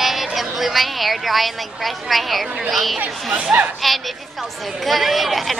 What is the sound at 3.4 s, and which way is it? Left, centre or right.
Speech, right.